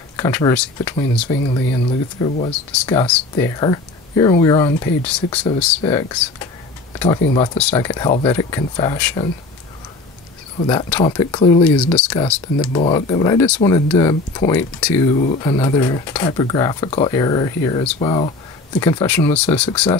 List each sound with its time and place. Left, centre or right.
0.2 s speech: centre
1.5 s speech: centre
2.8 s speech: centre
10.6 s speech: centre
15.1 s speech: centre